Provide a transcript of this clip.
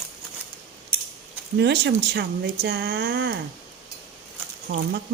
เนื้อฉ่ำๆเลยจ้า หอมมาก